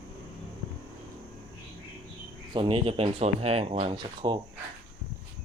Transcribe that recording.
โซนนี้จะเป็นโซนแห้งวางชักโครก